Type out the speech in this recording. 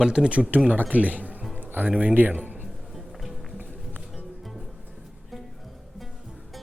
അമ്പലത്തിന് ചുറ്റും നടക്കില്ലേ, അതിനു വേണ്ടിയാണ്.